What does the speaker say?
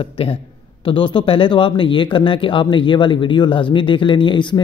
सकते हैं। तो दोस्तों पहले तो आपने ये करना है कि आपने ये वाली वीडियो लाजमी देख लेनी है। इसमें।